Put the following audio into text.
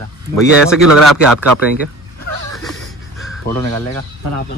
भैया ऐसा क्यों लग रहा है आपके हाथ कांप रहे हैं क्या? फोटो निकाल लेगा।